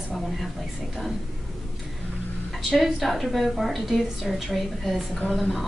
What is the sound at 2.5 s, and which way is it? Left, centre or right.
A woman's voice, centre.